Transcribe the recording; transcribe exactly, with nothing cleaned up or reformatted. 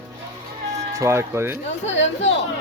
좋아할걸? 연소 연소.